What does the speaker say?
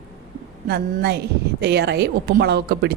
നന്നായി തയ്യാറായി. ഉപ്പും മുളകൊക്കെ പിടിച്ചു.